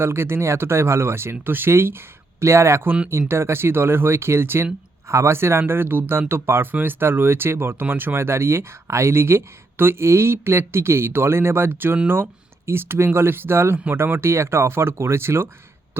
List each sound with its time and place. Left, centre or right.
0.0 s speech: right